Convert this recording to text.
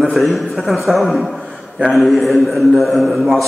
نفعي فتنفعوني. يعني المعصية.